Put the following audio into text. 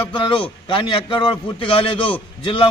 చెప్తున్నారు, కానీ ఎక్కడ కూడా పూర్తి కాలేదు. జిల్లా.